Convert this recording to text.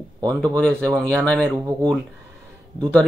অন্ধ্রপ্রদেশ এবং ইয়ানামের উপকূল 2 তারিখ।